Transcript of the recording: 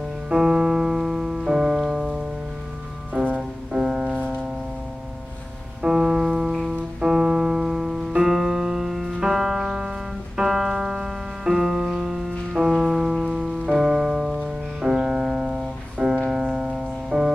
(no speech)